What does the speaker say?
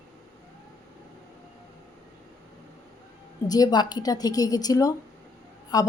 যে বাকিটা থেকে গেছিলো। আবার।